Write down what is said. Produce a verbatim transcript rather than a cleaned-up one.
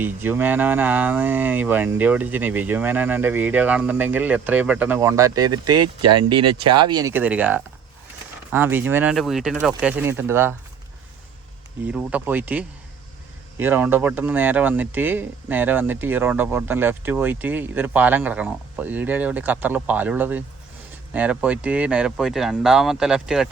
ബിജു മേനോനാണ് ഈ വണ്ടി ഓടിച്ചിന്. ബിജു മേനോൻ എന്റെ വീഡിയോ കാണുന്നുണ്ടെങ്കിൽ എത്രയും പെട്ടെന്ന് കോണ്ടാക്ട് ചെയ്തിട്ട് വണ്ടീന്റെ ചാവി എനിക്ക് തരിക. ആ ബിജു മേനോന്റെ വീട്ടിന്റെ ലൊക്കേഷൻ ഇതുണ്ടതാ. ഈ റൂട്ടെ പോയിട്ട് ഈ റൗണ്ട് പെട്ടെന്ന് നേരെ വന്നിട്ട് നേരെ വന്നിട്ട് ഈ റൗണ്ട് പെട്ടെന്ന് ലെഫ്റ്റ് പോയിട്ട് ഇതൊരു പാലം കിടക്കണം. അപ്പോൾ ഈടെ എവിടെ ഖത്തറിൽ പാലുള്ളത്. നേരെ പോയിട്ട് നേരെ പോയിട്ട് രണ്ടാമത്തെ ലെഫ്റ്റ്.